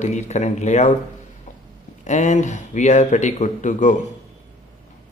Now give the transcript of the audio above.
Delete current layout, and we are pretty good to go.